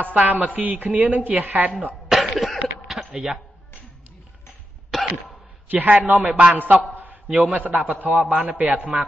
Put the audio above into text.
សាមគ្គីគ្នានឹងជាហេតុអាយ៉ាជាហេតុនាំឲ្យបានសុខ។ ញោមមកស្ដាប់ពធបានពេលអាត្មា។